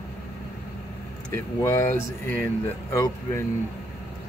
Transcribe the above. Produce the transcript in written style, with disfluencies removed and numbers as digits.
It was in the open.